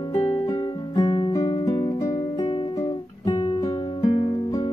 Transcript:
(no speech)